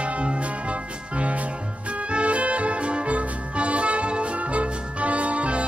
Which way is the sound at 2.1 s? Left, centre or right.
Right.